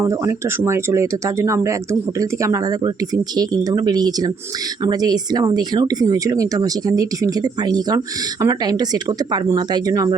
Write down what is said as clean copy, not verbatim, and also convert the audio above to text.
আমাদের অনেকটা সময় চলে যেত। তার জন্য আমরা একদম হোটেল থেকে আমরা আলাদা করে টিফিন খেয়ে কিন্তু আমরা বেরিয়ে গেছিলাম। আমরা যে এসেছিলাম, আমাদের এখানেও টিফিন হয়েছিল, কিন্তু আমরা সেখান দিয়ে টিফিন খেতে পারিনি, কারণ আমরা টাইমটা সেট করতে পারবো না, তাই জন্য আমরা।